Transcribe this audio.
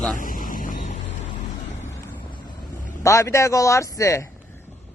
Daha bir dəqiqə olar sizi.